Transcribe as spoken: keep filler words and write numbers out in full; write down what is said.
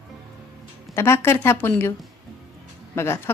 आता भाकर थापून घेऊ. बघा.